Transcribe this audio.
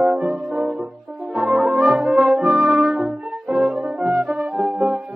(no speech)